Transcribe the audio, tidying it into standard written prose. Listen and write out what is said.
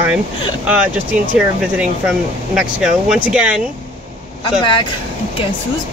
Justine's here visiting from Mexico once again. I'm back. Guess who's